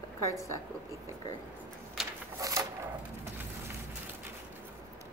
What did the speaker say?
But cardstock will be thicker.